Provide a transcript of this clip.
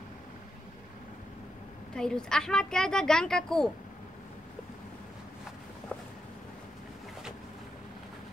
فيروز أحمد كادا جانكاكو.